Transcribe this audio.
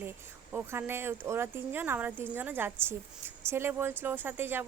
ওখানে ওরা তিনজন, আমরা তিনজনও যাচ্ছি। ছেলে বলছিল ওর সাথেই যাব।